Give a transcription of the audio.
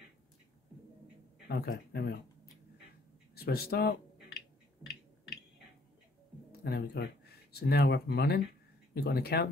Okay, there we are. Let's press start, and there we go. So now we're up and running. We've got an account.